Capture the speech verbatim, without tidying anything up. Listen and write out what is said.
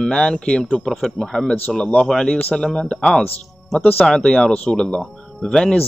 Man came to Prophet Muhammad sallallahu alaihi wasallam and asked, Mata sa'ata ya Rasulullah, when is